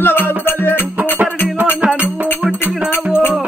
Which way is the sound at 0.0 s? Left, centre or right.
Left.